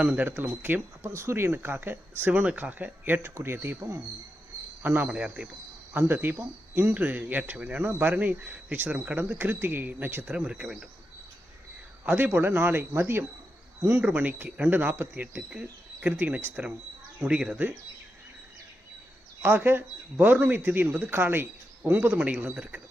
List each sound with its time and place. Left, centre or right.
0.0 s speech: right
5.0 s speech: centre
5.9 s speech: right
10.2 s speech: centre
12.0 s speech: right
14.0 s speech: right
15.4 s speech: centre
16.1 s speech: right
19.4 s speech: right